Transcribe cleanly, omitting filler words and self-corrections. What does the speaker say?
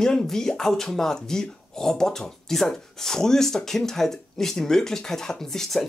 Wie Automaten, wie Roboter, die seit frühester Kindheit nicht die Möglichkeit hatten, sich zu